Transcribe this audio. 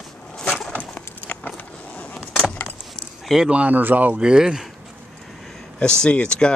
Headliner's all good. Let's see, it's got